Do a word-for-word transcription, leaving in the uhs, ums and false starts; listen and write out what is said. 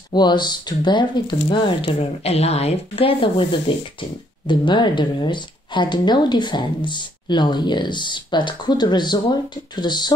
was to bury the murderer alive together with the victim. The murderers had no defense lawyers, but could resort to the